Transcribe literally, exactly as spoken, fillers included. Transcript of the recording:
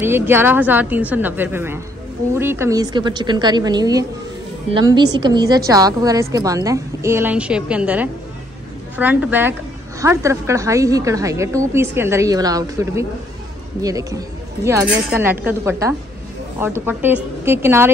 ये ग्यारह हज़ार तीन सौ नब्बे रुपये में है। पूरी कमीज़ के ऊपर चिकनकारी बनी हुई है, लंबी सी कमीज़ है, चाक वगैरह इसके बंद है, ए लाइन शेप के अंदर है। फ्रंट बैक हर तरफ कढ़ाई ही कढ़ाई है। टू पीस के अंदर है ये वाला आउटफिट भी। ये देखें, ये आ गया इसका नेट का दुपट्टा और दुपट्टे इसके किनारे।